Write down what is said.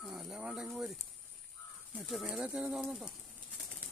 ആ, അല്ല വേണ്ട, ഇങ്ങ് പോര്. മറ്റേ മേലെ തന്നെ തുറന്നിട്ടോ.